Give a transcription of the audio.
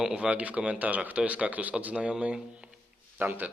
Uwagi w komentarzach. To jest kaktus od znajomej. Tamte.